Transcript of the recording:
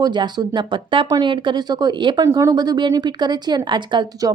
જાસૂદના પત્તા પણ એડ કરી શકો, એ પણ ઘણું બધું બેનિફિટ કરે છે. અને આજકાલ તો